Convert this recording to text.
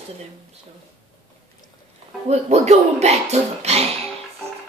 To them, so we're going back to the past.